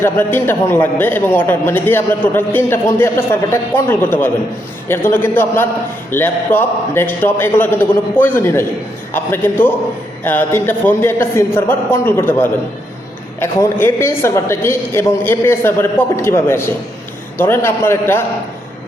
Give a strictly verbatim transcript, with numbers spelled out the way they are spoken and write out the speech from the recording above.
আপনার তিনটা ফোন লাগবে এবং অটো মানে দিয়ে আপনার টোটাল তিনটা ফোন দিয়ে আপনার সার্ভারটা কন্ট্রোল করতে পারবেন। এর জন্য কিন্তু আপনার ল্যাপটপ, ডেস্কটপ এগুলোর কিন্তু কোনো প্রয়োজনই নেই। আপনি কিন্তু আহ, তিনটা ফোন দিয়ে একটা সিম সার্ভার কন্ট্রোল করতে পারবেন। এখন এপিআই সার্ভারটা কি এবং এপিআই সার্ভারে প্রফিট কীভাবে আসে? ধরেন আপনার একটা